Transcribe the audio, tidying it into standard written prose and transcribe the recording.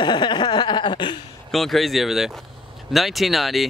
Going crazy over there. 1990.